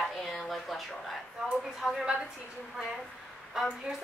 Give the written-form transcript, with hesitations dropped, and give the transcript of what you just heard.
And low cholesterol diet. So I will be talking about the teaching plan. Here's